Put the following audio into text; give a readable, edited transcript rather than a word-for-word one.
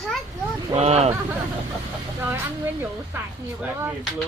Hết luôn. À. Rồi anh Nguyên Vũ sạc nghiệp luôn.